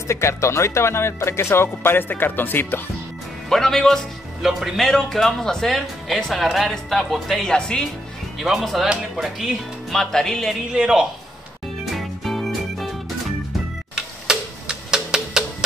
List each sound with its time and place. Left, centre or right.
0.1 s speech: left
3.4 s speech: centre
8.4 s speech: centre
10.7 s a man's voice: centre
11.8 s music: centre
13.9 s tick-tock: centre